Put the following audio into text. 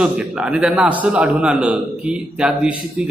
शोध घेतला आणि त्यांना असं आढळून आलं की त्या दिवशी ती.